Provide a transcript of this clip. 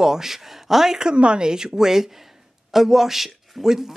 Wash. I can manage with a wash with